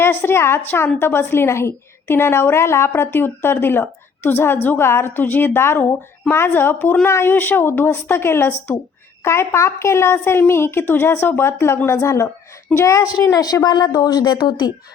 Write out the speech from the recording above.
जयश्री आज शांत बसली नाही. तिनं नवऱ्याला प्रतिउत्तर दिलं, तुझा जुगार, तुझी दारू, माझं पूर्ण आयुष्य उद्ध्वस्त केलंस तू. काय पाप केलं असेल मी की तुझ्यासोबत लग्न झालं? जयश्री नशिबाला दोष देत होती.